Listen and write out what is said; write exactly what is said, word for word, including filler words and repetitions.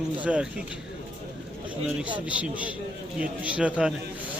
Kırmızı erkek. Şunların ikisi dişiymiş. yetmiş lira tane.